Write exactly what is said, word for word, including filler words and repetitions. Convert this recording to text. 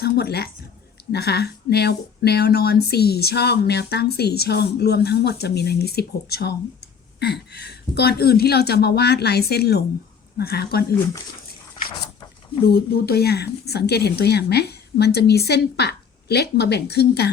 ทั้งหมดแล้ว นะคะ แนวแนวนอน สี่ ช่อง แนวตั้ง สี่ ช่อง รวมทั้งหมดจะมีในนี้ สิบหก ช่อง อ่ะ ก่อนอื่นที่เราจะมาวาดลายเส้นลงนะคะ ก่อนอื่น ดูดูตัวอย่างสังเกตเห็นตัวอย่างไหมมันจะมีเส้นปะเล็กมาแบ่งครึ่งกลาง